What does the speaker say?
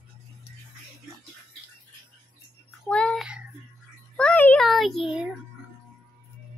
Where are you?